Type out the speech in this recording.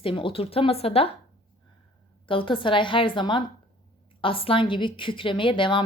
Sistemi oturtamasa da Galatasaray her zaman aslan gibi kükremeye devam.